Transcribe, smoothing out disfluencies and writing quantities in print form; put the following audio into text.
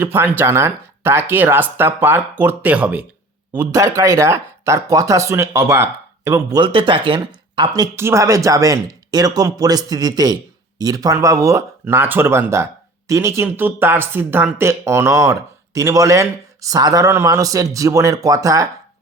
ইরফান জানান তাকে রাস্তা পার করতে হবে। উদ্ধারকারীরা তার কথা শুনে অবাক এবং বলতে থাকেন, আপনি কিভাবে যাবেন এরকম পরিস্থিতিতে? ইরফানবাবু নাছোড়বান্দা, তিনি কিন্তু তার সিদ্ধান্তে অনড়। তিনি বলেন, সাধারণ মানুষের জীবনের কথা।